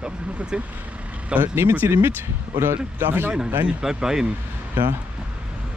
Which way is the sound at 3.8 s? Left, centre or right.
Centre.